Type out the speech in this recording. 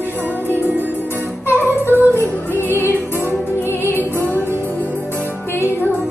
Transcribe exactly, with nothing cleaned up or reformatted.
এত মেঘের কোণে কোণে।